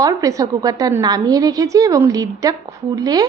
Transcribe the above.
Pressure কুকারটা নামিয়ে রেখেছি এবং লিডটা খুলে।